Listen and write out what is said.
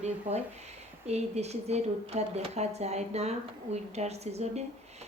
হয় এই দেশে যে রোদটা দেখা যায় না উইন্টার সিজনে।